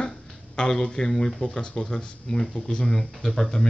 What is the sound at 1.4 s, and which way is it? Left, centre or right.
Speech, left.